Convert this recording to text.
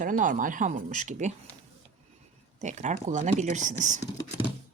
Sonra normal hamurmuş gibi tekrar kullanabilirsiniz.